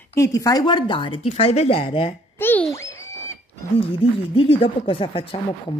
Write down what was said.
E ti fai guardare, ti fai vedere? Sì. Digli, digli, digli dopo cosa facciamo con.